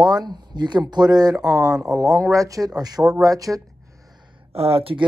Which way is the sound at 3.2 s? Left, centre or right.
Right.